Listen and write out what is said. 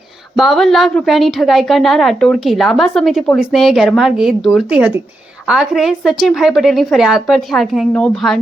52 લાખ રૂપિયાની ઠગાઈ કરનાર આ ટોળકી લાંબા સમયથી પોલીસને ગેરમાર્ગે દોરતી હતી. આખરે સચિનભાઈ પટેલની ફરિયાદ પરથી આ ગેંગનો ભાંડ.